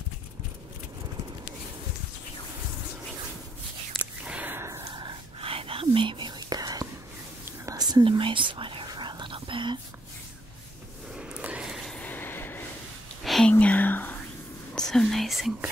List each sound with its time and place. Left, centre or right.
3.9 s whispering: centre
11.1 s a sound: centre
13.2 s whispering: centre